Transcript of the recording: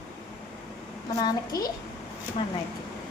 మా నాన్నకి, మా అన్నయ్యకి.